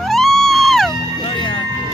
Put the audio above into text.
Oh yeah.